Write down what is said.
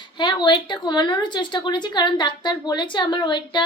হ্যাঁ, ওয়েটটা কমানোরও চেষ্টা করেছি, কারণ ডাক্তার বলেছে আমার ওয়েটটা।